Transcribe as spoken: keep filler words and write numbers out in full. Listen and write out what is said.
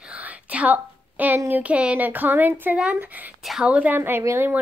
Tell, and you can comment to them. Tell them I really want.